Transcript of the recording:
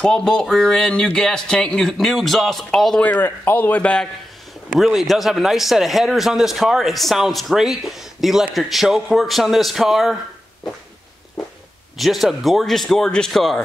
12-bolt rear end, new gas tank, new exhaust all the way back. Really, it does have a nice set of headers on this car. It sounds great. The electric choke works on this car. Just a gorgeous, gorgeous car.